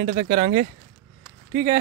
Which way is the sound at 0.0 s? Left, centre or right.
Right.